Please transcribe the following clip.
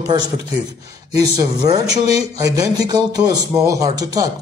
Perspective is virtually identical to a small heart attack.